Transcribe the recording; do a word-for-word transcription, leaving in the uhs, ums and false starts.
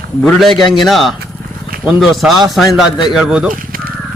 ಬುರುಡೆ ಗ್ಯಾಂಗಿನ ಒಂದು ಸಾಹಸದಿಂದ ಅಂತ ಹೇಳ್ಬೋದು.